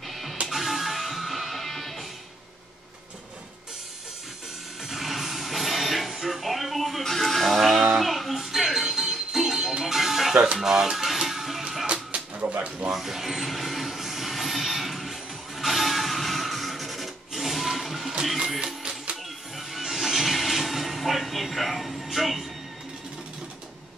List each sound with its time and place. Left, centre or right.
0.1 s music: centre
4.8 s music: centre
10.3 s music: centre
11.8 s music: right
12.9 s a sound: centre
18.8 s music: right
19.7 s television: centre